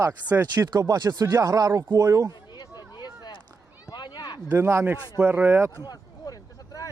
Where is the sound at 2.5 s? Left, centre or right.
Left.